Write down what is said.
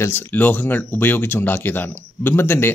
ലോഹങ്ങൾ ഉപയോഗിച്ചുണ്ടാക്കിയതാണ്. ബിംബത്തിന്റെ